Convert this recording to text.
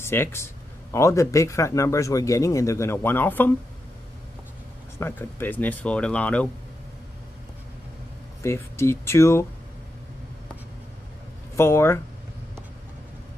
6. All the big fat numbers we're getting, and they're going to one-off them? It's not good business, Florida Lotto. 52. 4.